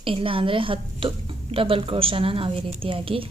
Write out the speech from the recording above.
ಇಲ್ಲ ಅಂದರೆ 10 ಡಬಲ್ ಕ್ರೋಶನ ನಾವು ಈ ರೀತಿಯಾಗಿ.